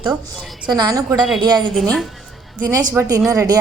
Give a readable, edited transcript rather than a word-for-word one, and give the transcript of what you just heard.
So ನಾನು ಕೂಡ ready ಆಗಿದ್ದೀನಿ. ದಿನೇಶ್ ಭಟ್ ಇನ್ನೂ ರೆಡಿ.